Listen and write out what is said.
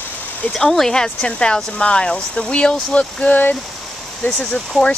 It only has 10,000 miles. The wheels look good. This is, of course,